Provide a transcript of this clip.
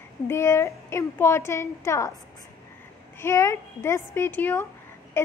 Their important tasks. Here, this video is.